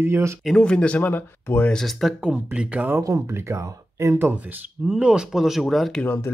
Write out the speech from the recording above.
Vídeos en un fin de semana, pues está complicado, complicado. Entonces, no os puedo asegurar que durante